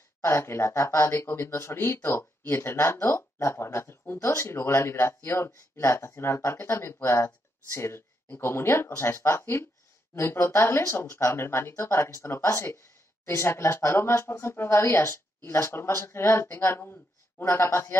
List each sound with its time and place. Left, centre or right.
0.2 s speech: left